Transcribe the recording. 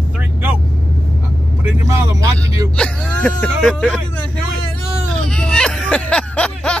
3, go. Put it in your mouth. I'm watching you. Oh, look at the head. Oh, God.